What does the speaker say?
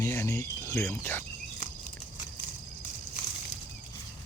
อันนี้เหลืองจัด